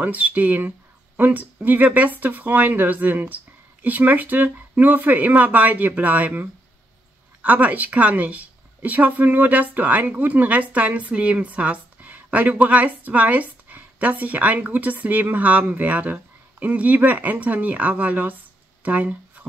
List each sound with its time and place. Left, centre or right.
0.0 s speech: right
7.4 s speech: right